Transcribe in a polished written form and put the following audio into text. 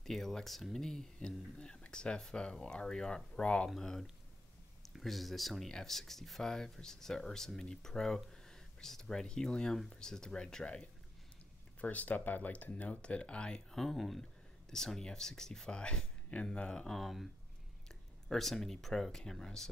The Alexa Mini in MXF RER RAW mode versus the Sony F65 versus the Ursa Mini Pro versus the Red Helium versus the Red Dragon. First up, I'd like to note that I own the Sony F65 and the Ursa Mini Pro cameras.